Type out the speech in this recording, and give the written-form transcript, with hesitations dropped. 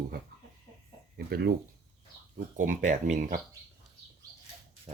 ครับ นี่เป็นลูกกลม8 มิลครับ